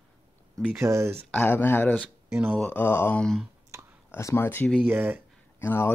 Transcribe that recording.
Because I haven't had a smart TV yet, and I